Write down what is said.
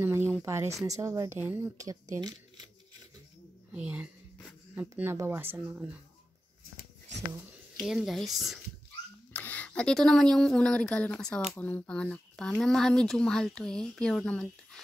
Naman yung pares na silver din. Cute din. Ayan. Nabawasan ng ano. So, ayan guys. At ito naman yung unang regalo ng asawa ko nung panganak ko pa. May mahal, medyo mahal to eh. Pure naman.